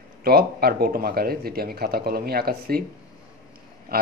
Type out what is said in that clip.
Top আর bottom আকারে, যেটি আমি খাতা কলমেই আঁকাচ্ছি। আর